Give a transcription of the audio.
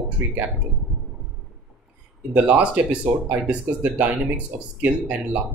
Oaktree Capital. In the last episode, I discussed the dynamics of skill and luck.